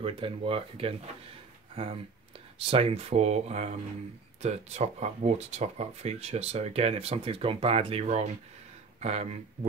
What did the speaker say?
Would then work again. Same for the top up, water top up feature. So again, if something's gone badly wrong,